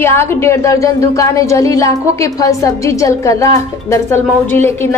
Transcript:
आग, 1.5 दर्जन दुकानें जली, लाखों के फल सब्जी जलकर राख। दरअसल मऊ जिले की